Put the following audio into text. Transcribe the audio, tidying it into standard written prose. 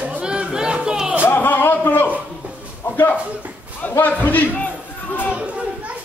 Va, va, rentre, Lolo. Encore. À droite, Rudy.